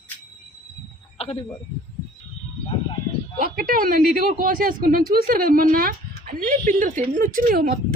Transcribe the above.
అక్కడికి పోదాం. ఒక్కటే ఉందండి, ఇది కూడా కోసేసుకుంటాం. చూసారు కదా మొన్న అన్ని పిందెలు ఎన్ని వచ్చినాయో మొత్తం.